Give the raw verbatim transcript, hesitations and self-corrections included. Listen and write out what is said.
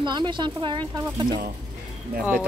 No ambition for buy rental property? No. Me Oh. better.